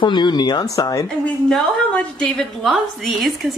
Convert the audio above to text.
New neon sign. And we know how much David loves these because